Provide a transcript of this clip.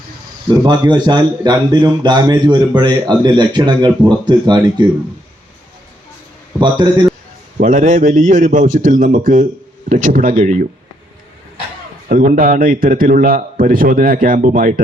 നിർഭാഗ്യവശാൽ രണ്ടിനും ഡാമേജ് വരുമ്പോഴേ അതിന്റെ ലക്ഷണങ്ങൾ പുറത്ത് കാണിക്കുകയുള്ളൂ. അപ്പൊ അത്തരത്തിൽ വളരെ വലിയൊരു ഭവിഷ്യത്തിൽ നമുക്ക് രക്ഷപ്പെടാൻ കഴിയും. അതുകൊണ്ടാണ് ഇത്തരത്തിലുള്ള പരിശോധനാ ക്യാമ്പുമായിട്ട്.